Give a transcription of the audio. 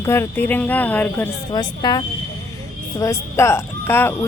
ઘર તિરંગા, હર ઘર સ્વચ્છતા, સ્વચ્છતા કા.